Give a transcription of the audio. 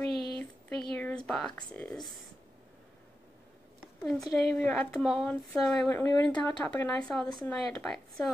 Figures boxes. And today we were at the mall, and so we went into Hot Topic and I saw this and I had to buy it. So.